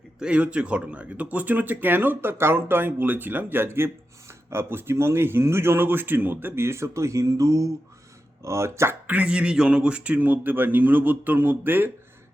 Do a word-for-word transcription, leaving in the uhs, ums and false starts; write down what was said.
তো এই হচ্ছে ঘটনা আর কি। তো কোশ্চেন হচ্ছে কেন? তার কারণটা আমি বলেছিলাম যে আজকে আহ, পশ্চিমবঙ্গে হিন্দু জনগোষ্ঠীর মধ্যে, বিশেষত হিন্দু আহ, চাকরিজীবী জনগোষ্ঠীর মধ্যে বা নিম্নবিত্তর মধ্যে।